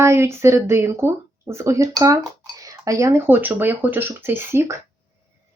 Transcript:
Серединку з огірка, а я не хочу, бо я хочу, щоб цей сік.